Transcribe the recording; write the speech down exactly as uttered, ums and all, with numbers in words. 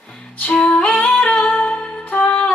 주위를.